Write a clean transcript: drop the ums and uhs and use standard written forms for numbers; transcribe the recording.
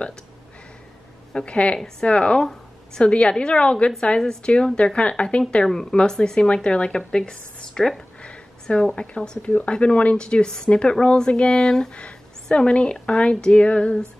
But okay, so these are all good sizes too. They're kind of, I think they're mostly seem like they're like a big strip. So I could also do, I've been wanting to do snippet rolls again. So many ideas.